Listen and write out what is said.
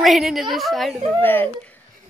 Ran into the side of the bed.